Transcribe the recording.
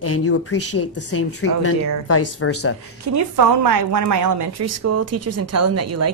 And you appreciate the same treatment, vice versa. Can you phone one of my elementary school teachers and tell them that you like